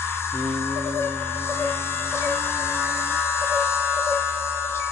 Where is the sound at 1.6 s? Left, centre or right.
Left.